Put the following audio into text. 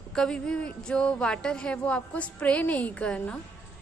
कभी भी जो वाटर है वो आपको स्प्रे नहीं करना।